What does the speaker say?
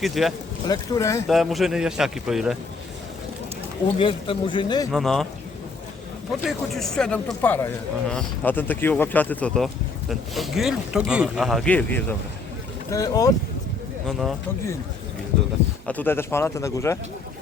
Dwie. Ale które? Te murzyny i jaśniaki po ile? Umie te murzyny? No, no. Po tylko ci sprzedam, to para jest. Aha. A ten taki łapciaty co to? Ten. To gil? To gil. No, no. Aha, gil, gil, dobra. Te on? No, no. To gil. Gil, dobra. A tutaj też pana, ten na górze?